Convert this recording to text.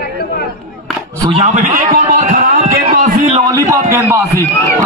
सो यहाँ पे भी एक और बार खराब गेंदबाजी, लॉलीपॉप गेंदबाजी।